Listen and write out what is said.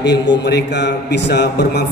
Ilmu mereka bisa bermanfaat.